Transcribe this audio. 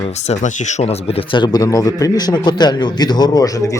Все, значить, що у нас буде? Це ж буде нове приміщення котельню, відгорожене від.